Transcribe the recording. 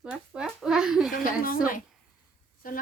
ว้าว้าว้า ส้มรักน้องหน่อย